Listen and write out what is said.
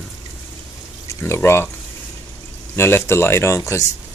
And the rock. And I left the light on because